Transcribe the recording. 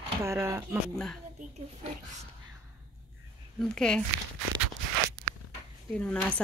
Para mag na. Go first. Okay. Pinunasan.